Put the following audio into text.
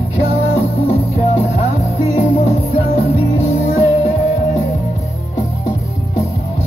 Kalau bukan hatimu sendiri.